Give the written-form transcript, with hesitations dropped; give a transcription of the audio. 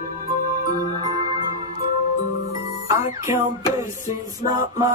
I count blessings, not my.